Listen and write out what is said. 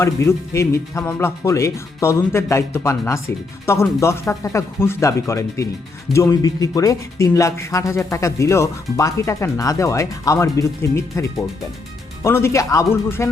বিরুদ্ধে মিথ্যা মামলা হলে তদন্তের দায়িত্ব পান নাসির। তখন 10 লাখ টাকা ঘুষ দাবি করেন তিনি। জমি বিক্রি করে 3,60,000 টাকা দিলেও বাকি টাকা না দেওয়ায় আমার বিরুদ্ধে মিথ্যা রিপোর্ট দেন। অন্যদিকে আবুল হোসেন।